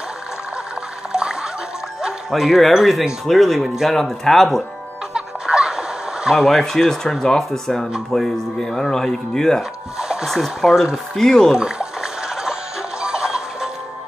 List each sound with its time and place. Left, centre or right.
1.1 s music: centre
2.0 s speech: centre
5.1 s a sound: centre
8.1 s speech: centre
9.6 s a sound: centre
10.3 s speech: centre
10.7 s speech: centre
11.1 s speech: centre
11.5 s speech: centre
13.0 s music: centre